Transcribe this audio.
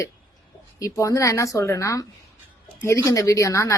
இப்போ வந்து நான் என்ன சொல்றேன்னா, எதுக்கு இந்த வீடியோனா,